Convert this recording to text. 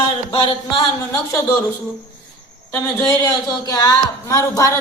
ભારત મહાનનો નકશો દોરું છું. તમે જોઈ રહ્યા છો કે આ મારું ભારત.